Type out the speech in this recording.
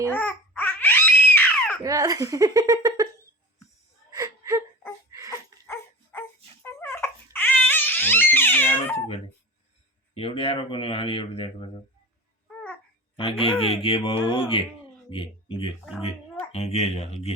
एवढी आरो कोणी आणि एवढी देखला. हा, घे घे घे भाऊ, घे घे घे घे घे जा घे.